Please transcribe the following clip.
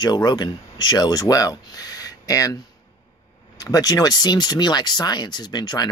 Joe Rogan show as well. But, you know, it seems to me like science has been trying to